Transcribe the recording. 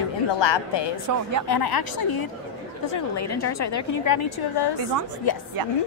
In the lab phase. Sure, yep. And I actually need, those are Leyden jars right there. Can you grab me two of those? These ones? Yes. Yeah.